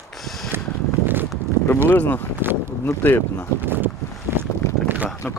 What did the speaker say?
Приблизно однотипна. Така. Ну,